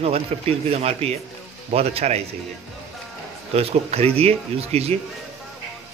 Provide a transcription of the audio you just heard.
150 rupees MRP है। बहुत अच्छा राइस है ये, तो इसको खरीदिए, यूज़ कीजिए।